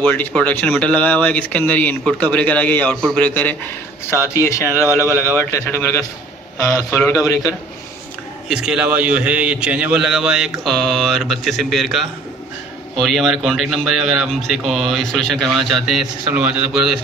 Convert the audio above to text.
Voltage protection metre लगाया हुआ है इसके अंदर। ये इनपुट का ब्रेकर आ गया, ये आउटपुट ब्रेकर है। साथ ही ये स्टैंडर्ड वालों का लगा हुआ है 63 एम्पियर का सोलर का ब्रेकर। इसके अलावा जो है ये चेंजेबल लगा हुआ है एक और 32 एम्पियर का। और ये हमारा कॉन्टैक्ट नंबर है, अगर आप हमसे इंस्टॉलेशन करवाना चाहते हैं, सिस्टम लगवाना चाहते हैं पूरा, तो।